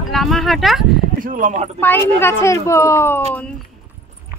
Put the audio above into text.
Lamahatta pine গাছের বন।